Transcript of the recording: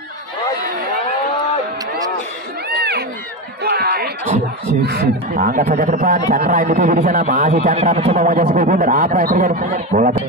Angkat saja ke depan, Chandra yang dituju di sana, masih Chandra mencoba mengejar Sekul Bundar. Apa yang terjadi? Bola.